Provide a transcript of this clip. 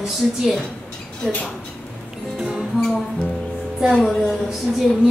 世界，对吧？然后在我的世界里面。